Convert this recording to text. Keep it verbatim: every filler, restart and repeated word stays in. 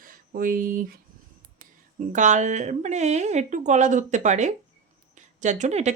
ওই গাল মানে একটু গলা ধরতে পারে, যার জন্য এটা।